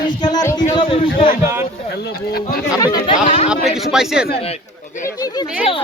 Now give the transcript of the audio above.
খেলার তৃতীয় পুরস্কার। আপনি কিছু পাইছেন?